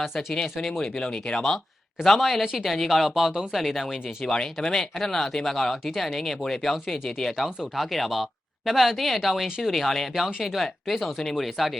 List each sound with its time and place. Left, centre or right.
0.0 s speech: centre
0.4 s speech: centre
0.9 s speech: left
2.0 s speech: centre
4.3 s speech: left
4.8 s speech: centre